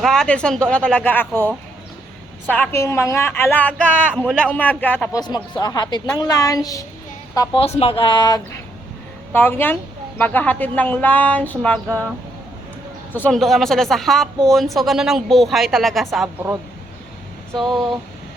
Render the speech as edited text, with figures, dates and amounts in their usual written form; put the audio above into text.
Maghahatid sundo na talaga ako sa aking mga alaga mula umaga, tapos maghahatid ng lunch, tapos tawag niyan, maghahatid ng lunch, susundo naman sila sa hapon. So, ganun ang buhay talaga sa abroad. So,